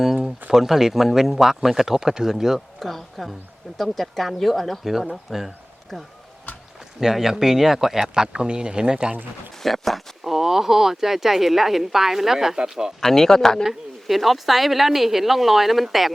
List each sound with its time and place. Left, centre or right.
0.5 s speech: centre
2.8 s a woman's voice: centre
5.3 s speech: centre
7.0 s speech: centre
8.1 s speech: centre
9.6 s speech: centre
13.0 s speech: centre
13.7 s a woman's voice: centre